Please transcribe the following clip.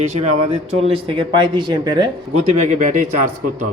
হিসেবে আমাদের 40 থেকে 35 এম্পিয়ারে গতিবেগে ব্যাটারি চার্জ করতে হবে।